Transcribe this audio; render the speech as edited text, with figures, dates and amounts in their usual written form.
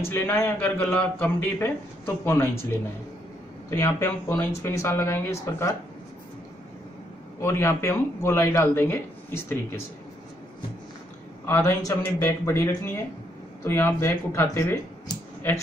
Inch लेना है, अगर गला कम डीप है तो 0.75 इंच लेना है। तो यहाँ पे हम 0.75 इंच पे निशान लगाएंगे इस प्रकार, और यहाँ पे हम गोलाई डाल देंगे इस तरीके से। आधा इंच हमने बैक बड़ी रखनी है, तो यहाँ बैक उठाते हुए।